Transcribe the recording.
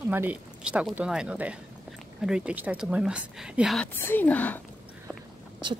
あまり来たことないので歩いていきたいと思います。いや、暑いな。ちょっ